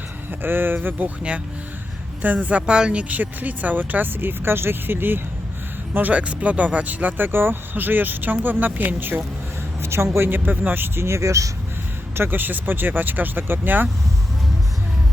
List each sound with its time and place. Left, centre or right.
0.3 s speech: right
2.2 s speech: right
9.8 s speech: right
11.0 s speech: right
12.1 s speech: right